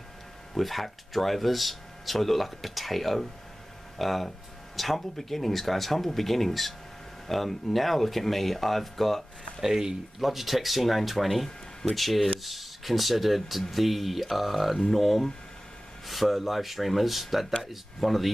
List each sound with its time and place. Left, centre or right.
0.6 s speech: centre
9.6 s speech: centre
10.2 s speech: centre